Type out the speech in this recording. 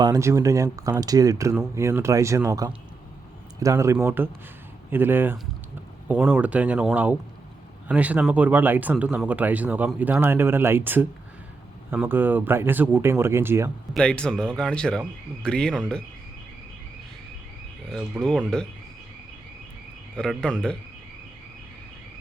15 minute ഞാൻ connect ചെയ്തിട്ടിരുന്നു. ഇനി ഒന്ന് ട്രൈ ചെയ്ത് നോക്കാം. ഇതാണ് റിമോട്ട്. ഇതിൽ ഓൺ കൊടുത്തു കഴിഞ്ഞാൽ ഓണാവും. അതിനുശേഷം നമുക്ക് ഒരുപാട് ലൈറ്റ്സ് ഉണ്ട്, നമുക്ക് ട്രൈ ചെയ്ത് നോക്കാം. ഇതാണ് അതിന്റെ വരുന്ന ലൈറ്റ്സ്. നമുക്ക് ബ്രൈറ്റ്നെസ് കൂട്ടുകയും കുറയ്ക്കുകയും ചെയ്യാം. ലൈറ്റ്സ് ഉണ്ട്, നമുക്ക് കാണിച്ചു തരാം. ഗ്രീൻ ഉണ്ട്, ബ്ലൂ ഉണ്ട്, റെഡ് ഉണ്ട്.